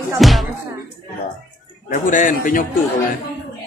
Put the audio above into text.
กำลังค่ะ แล้วผู้ใดไปยกตู้เข้ามา